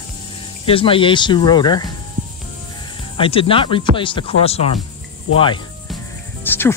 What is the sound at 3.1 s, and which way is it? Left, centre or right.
Speech, centre.